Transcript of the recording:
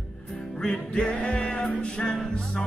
Redemption song.